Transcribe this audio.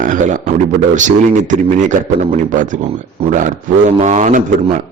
அகலம். அப்படிப்பட்ட ஒரு சிவலிங்க திருமேனியை கற்பனை பண்ணி பார்த்துக்கோங்க. ஒரு அற்புதமான பெருமாள்.